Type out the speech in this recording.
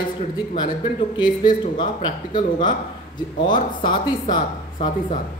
Strategic management, जो case based होगा, practical होगा, और साथ ही साथ।